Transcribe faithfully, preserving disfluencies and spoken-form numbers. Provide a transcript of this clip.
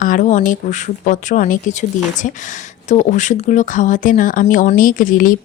আরও অনেক ওষুধপত্র অনেক কিছু দিয়েছে। তো ওষুধগুলো খাওয়াতে না আমি অনেক রিলিফ।